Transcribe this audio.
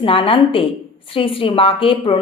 স্নানান্তে শ্রী শ্রী মাকে।